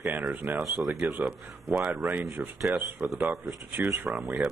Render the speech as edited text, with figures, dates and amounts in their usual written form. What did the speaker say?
Scanners now, so that gives a wide range of tests for the doctors to choose from. We have